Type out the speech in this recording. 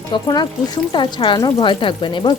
তখন আর কুসুমটা ছাড়ানোর ভয় থাকবে না। এবার